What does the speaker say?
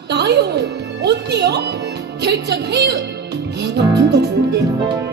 나요? 언니요? 결정해요. 아, 난 둘 다 좋은데.